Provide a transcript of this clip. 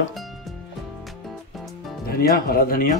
धनिया, हरा धनिया।